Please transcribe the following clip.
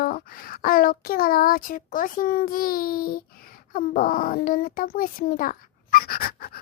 아, 럭키가 나와줄 것인지 한번 눈을 떠보겠습니다.